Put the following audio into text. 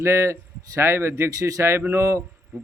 એટલે સાહેબ, અધ્યક્ષ સાહેબનો.